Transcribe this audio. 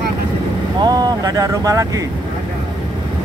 Oh, nggak ada rumah lagi. Nggak ada.